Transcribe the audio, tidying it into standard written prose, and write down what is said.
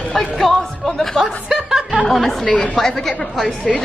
I gasped on the bus. Honestly, if I ever get proposed to,